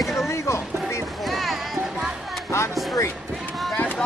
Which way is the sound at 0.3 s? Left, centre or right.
Left.